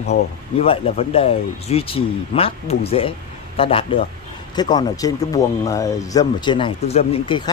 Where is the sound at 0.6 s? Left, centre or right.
Left.